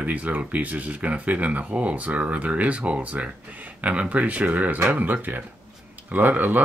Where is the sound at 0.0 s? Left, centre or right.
Right.